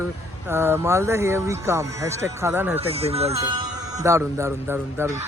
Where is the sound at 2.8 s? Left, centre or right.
Centre.